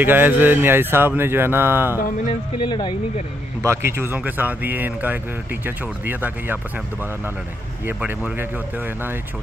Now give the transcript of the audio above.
Guys, न्याय साहब ने जो है ना डोमिनेंस के लिए लड़ाई नहीं करेंगे। बाकी चूज़ों के साथ ये इनका एक टीचर छोड़ दिया ताकि ये आपस में अब दोबारा ना लड़ें। ये बड़े मुर्गे के होते हुए ना ये छोटे।